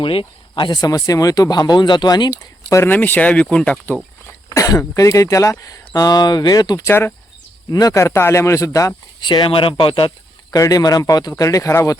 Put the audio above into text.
अशा समस्येमुळे तो भांबावून जातो आणि परिणामी शेळ्या विकून टाकतो. कधी कधी त्याला वेळेत उपचार न करता आल्यामुळे सुद्धा शेळ्या मरण पावतात, करडे मरण पावतात, करडे खराब होतात.